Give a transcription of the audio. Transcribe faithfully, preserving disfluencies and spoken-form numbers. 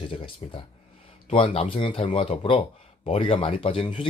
제제가 있습니다. 또한 남성형 탈모와 더불어 머리가 많이 빠진 휴직